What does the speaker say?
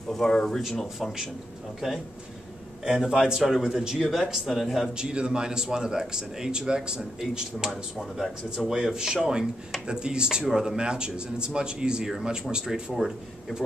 of our original function, okay? And if I'd started with a g of x, then I'd have g to the minus 1 of x, and h of x, and h to the minus 1 of x. It's a way of showing that these two are the matches, and it's much easier and much more straightforward if we're